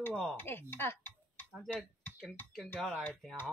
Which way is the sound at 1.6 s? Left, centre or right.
Centre.